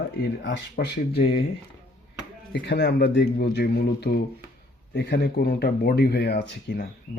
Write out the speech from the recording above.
এর আশপাশের যে এখানে আমরা দেখব যে মূলত এখানে কোনোটা বডি হয়ে আছে কিনা।